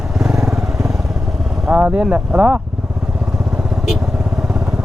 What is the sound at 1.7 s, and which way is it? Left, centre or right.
Vehicle, right.